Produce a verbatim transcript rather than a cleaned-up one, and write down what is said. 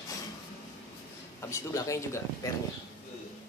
Habis itu belakangnya juga pernya.